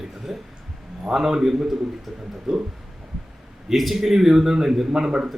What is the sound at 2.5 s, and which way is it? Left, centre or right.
Speech, right.